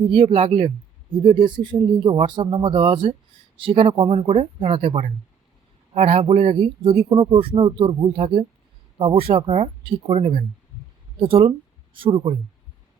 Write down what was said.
PDF লাগলে video description লিঙ্কে WhatsApp number দেওয়া আছে, সেখানে কমেন্ট করে জানাতে পারেন। আর হ্যাঁ, বলে রাখি, যদি কোনো প্রশ্নের উত্তর ভুল থাকে তো অবশ্যই আপনারা ঠিক করে নেবেন। তো চলুন শুরু করি।